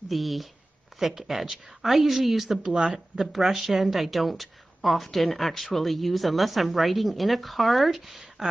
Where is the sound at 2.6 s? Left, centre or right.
Right.